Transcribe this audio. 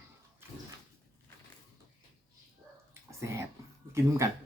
แซ่บ กินนำกัน